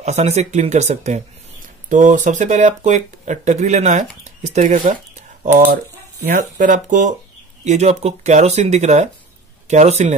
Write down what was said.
आसानी से क्लीन कर सकते हैं। तो सबसे पहले आपको एक टकरी लेना है इस तरीके का, और यहाँ पर आपको ये जो आपको कैरोसिन दिख रहा है, कैरोसिन।